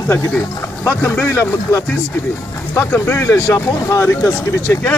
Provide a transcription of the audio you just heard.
Gibi, bakın böyle mıknatıs gibi, bakın böyle Japon harikası gibi çeker.